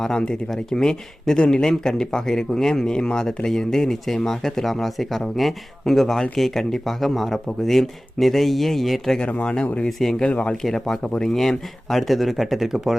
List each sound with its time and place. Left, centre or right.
0.7 s a man's voice: centre
9.2 s speech: left
10.0 s speech: centre
10.2 s speech: left
10.6 s speech: centre
11.0 s a man's voice: left
11.3 s speech: centre